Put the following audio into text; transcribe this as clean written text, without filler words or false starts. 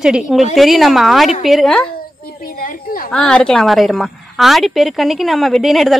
செடி உங்களுக்கு தெரியும். நம்ம ஆடி பெரு அறுக்கலாம், வரையிருமா. ஆடி பெருக்கன்னைக்கு நம்ம விதை நடுதல்.